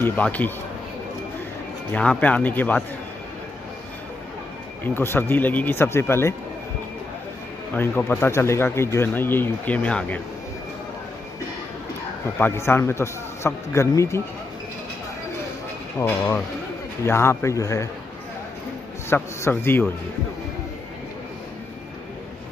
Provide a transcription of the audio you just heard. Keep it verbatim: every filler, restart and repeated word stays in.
ये बाकी यहाँ पे आने के बाद इनको सर्दी लगेगी सबसे पहले और इनको पता चलेगा कि जो है ना ये यूके में आ गए। तो पाकिस्तान में तो सख्त गर्मी थी और यहाँ पे जो है सख्त सर्दी हो रही है।